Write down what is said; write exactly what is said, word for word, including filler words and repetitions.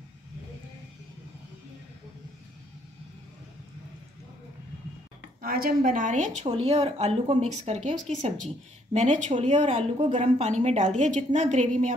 आज हम बना रहे हैं छोले और आलू को मिक्स करके उसकी सब्जी। मैंने छोले और आलू को गर्म पानी में डाल दिया। जितना ग्रेवी में आप।